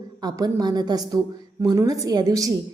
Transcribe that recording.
आपण मानत असतो. म्हणूनच या दिवशी.